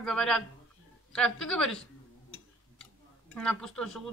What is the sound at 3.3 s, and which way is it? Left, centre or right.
Speech, centre.